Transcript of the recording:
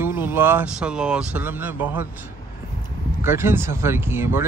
रसूलुल्लाह सल्लल्लाहु अलैहि वसल्लम ने बहुत कठिन सफ़र किए, बड़े।